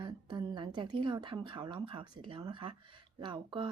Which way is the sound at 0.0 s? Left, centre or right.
Centre.